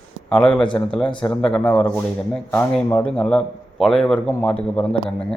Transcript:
அழகு லட்சணத்தில் சிறந்த கண்ணாக வரக்கூடிய கன்று. காங்கை மாடு நல்லா பழைய வரைக்கும் மாட்டுக்கு பிறந்த கன்றுங்க.